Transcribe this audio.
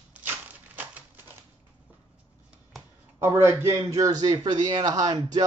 Upper Deck game jersey for the Anaheim Ducks.